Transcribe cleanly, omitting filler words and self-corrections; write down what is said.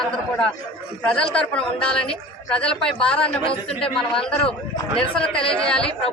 అందరూ కూడా ప్రజల తరపున ఉండాలని, ప్రజలపై భారాన్ని మోపుతుంటే మనం అందరూ నిరసన తెలియజేయాలి.